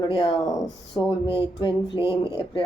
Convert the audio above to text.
Soulmate, twin flame எப்படி.